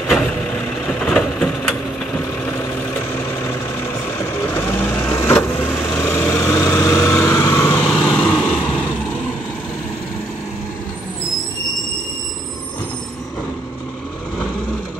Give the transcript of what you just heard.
(no speech)